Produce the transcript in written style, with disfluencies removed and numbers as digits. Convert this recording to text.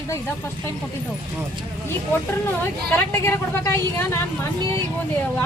ಇದ first time ಕೊಟ್ಟಿದ್ದು. ಈಗ ಕೊಟ್ರು ಕರೆಕ್ಟಾಗಿ ಕೊಡ್ಬೇಕಾ? ಈಗ ನಾನು ಮೊನ್ನೆ ಈಗ ಒಂದು.